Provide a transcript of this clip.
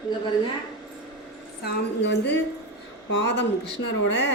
இங்கே பாருங்கள், இங்கே வந்து பாதம் கிருஷ்ணரோட.